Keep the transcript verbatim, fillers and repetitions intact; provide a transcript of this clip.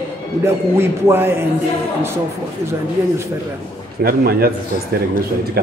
Kuda kuwipwa and, uh, and so forth. Izvo handinyanyozvifarira. Tingati manyadziswa sterek nezvaitika.